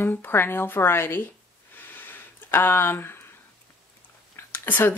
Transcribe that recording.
Perennial variety. So